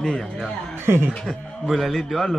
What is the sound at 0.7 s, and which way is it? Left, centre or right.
Speech, right.